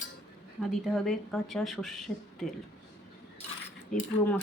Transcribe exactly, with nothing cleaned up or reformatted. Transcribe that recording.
আর দিতে হবে কাঁচা সর্ষের তেল। এই পুরো।